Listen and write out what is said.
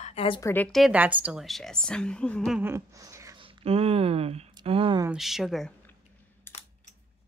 As predicted, that's delicious. Sugar.